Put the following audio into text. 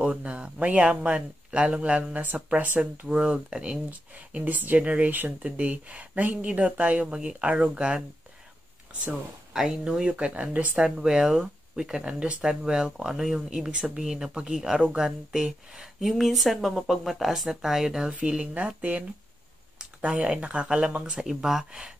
Na mayaman, lalong-lalo na sa present world and in this generation today, na hindi daw tayo maging arrogant. So, I know you can understand well, we can understand well kung ano yung ibig sabihin ng pagiging arrogante. Yung minsan mapagmataas na tayo dahil feeling natin tayo ay nakakalamang sa iba,